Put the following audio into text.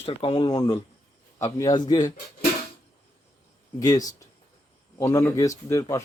Mister কমল মণ্ডল, আপনি আজকে guest, অন্যান্য গেস্টদের পাশে।